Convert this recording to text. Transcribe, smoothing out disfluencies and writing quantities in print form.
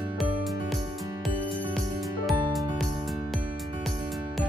(no speech)